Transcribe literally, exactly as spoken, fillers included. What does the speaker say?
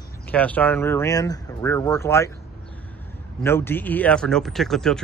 Cast iron rear end, rear work light. No D E F or no particulate filter.